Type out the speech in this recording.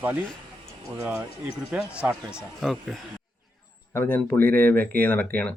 नेपाली 1 रुपया 60 पैसा। ഓക്കെ. അപ്പോൾ ഞാൻ പുള്ളിയുടെ ബാക്കി നടക്കുകയാണ്.